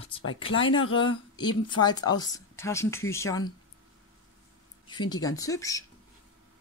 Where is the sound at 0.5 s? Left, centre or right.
Left.